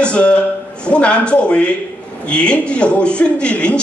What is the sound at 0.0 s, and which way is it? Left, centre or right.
A man's voice, centre.